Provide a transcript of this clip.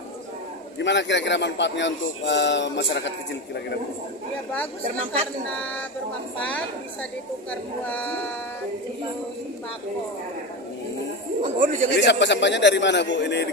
Gimana kira-kira manfaatnya untuk masyarakat kecil kira-kira, Bu? Ya bagus, bermanfaat, karena bermanfaat, bisa ditukar buat sembako. Ini sampah-sampahnya dari mana, Bu? Ini?